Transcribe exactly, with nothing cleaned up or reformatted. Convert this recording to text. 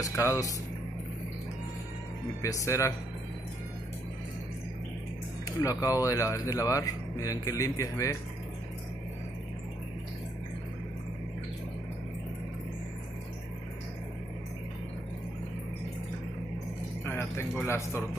Pescados, mi pecera, lo acabo de lavar, de lavar. Miren qué limpia se ve. Allá tengo las tortugas.